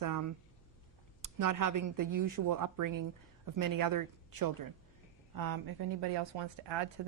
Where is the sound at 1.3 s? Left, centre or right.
Right.